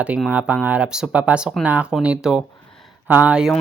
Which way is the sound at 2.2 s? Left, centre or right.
Centre.